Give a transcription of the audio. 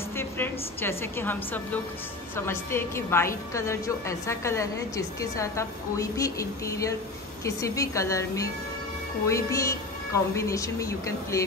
नमस्ते फ्रेंड्स, जैसे कि हम सब लोग समझते हैं कि वाइट कलर जो ऐसा कलर है जिसके साथ आप कोई भी इंटीरियर किसी भी कलर में कोई भी कॉम्बिनेशन में you can play.